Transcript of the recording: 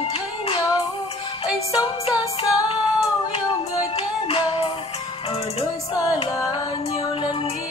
Thấy nhau, anh sống ra sao, yêu người thế nào, ở nơi xa lạ nhiều lần nghĩ.